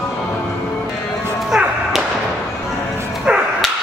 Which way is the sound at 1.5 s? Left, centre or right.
Centre.